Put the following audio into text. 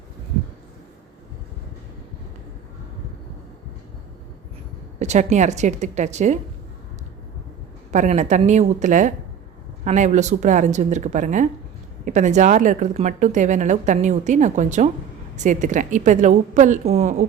இப்போ சட்னி அரைச்சி எடுத்துக்கிட்டாச்சு. பாருங்கள், நான் தண்ணியே ஊற்றலை, ஆனால் எவ்வளோ சூப்பராக அரைஞ்சி வந்திருக்கு பாருங்கள். இப்போ அந்த ஜாரில் இருக்கிறதுக்கு மட்டும் தேவையான அளவுக்கு தண்ணி ஊற்றி நான் கொஞ்சம் சேர்த்துக்கிறேன். இப்போ இதில் உப்பு.